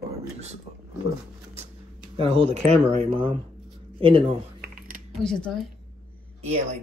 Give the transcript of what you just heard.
Gotta hold the camera right, Mom. In and all. What you doing? Yeah, like.